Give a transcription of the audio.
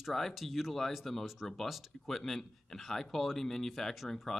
Strive to utilize the most robust equipment and high-quality manufacturing processes.